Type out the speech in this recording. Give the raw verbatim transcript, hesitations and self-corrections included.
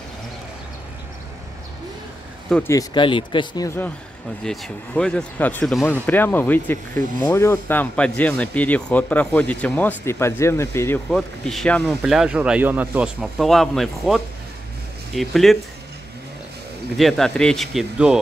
Тут есть калитка снизу. Вот дети выходят. Отсюда можно прямо выйти к морю. Там подземный переход. Проходите мост и подземный переход к песчаному пляжу района Тосма. Плавный вход и плит где-то от речки до